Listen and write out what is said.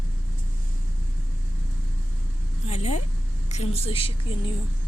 Hala kırmızı ışık yanıyor.